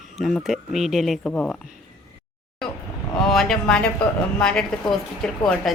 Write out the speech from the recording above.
നമുക്ക് വീഡിയോയിലേക്ക് പോവാം. ഓന്റെ ഉമ്മാന്റെ അടുത്ത് ഹോസ്പിറ്റലിൽ പോകട്ടെ.